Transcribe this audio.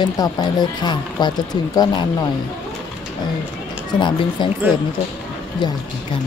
นต่อไปเลยค่ะ กว่าจะถึงก็นานหน่อย สนามบินแฟรงก์เฟิร์ตนี่ก็ใหญ่เหมือนกัน